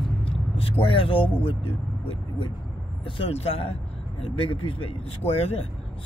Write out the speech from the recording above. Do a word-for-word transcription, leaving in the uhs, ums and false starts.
The squares over with the, with, with a certain size and a bigger piece of the squares there.